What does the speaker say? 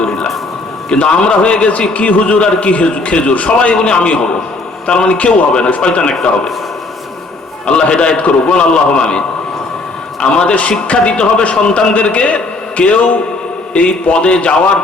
আলহামদুলিল্লাহ। কিন্তু আমরা হয়ে গেছি কি হুজুর আর কি খেজুর, সবাই বলে আমি হব, তার মানে কেউ হবে না, শয়তান একটা হবে। আল্লাহ হেদায়েত করুক, বল আল্লাহ আমিন। আমাদের শিক্ষা দিতে হবে সন্তানদেরকে, কেউ এই পদে যাওয়ার।